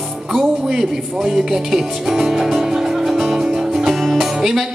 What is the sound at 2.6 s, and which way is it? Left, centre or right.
Music, centre.